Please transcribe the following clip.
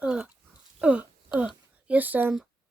Jestem.